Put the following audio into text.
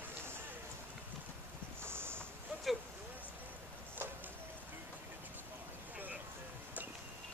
1-2.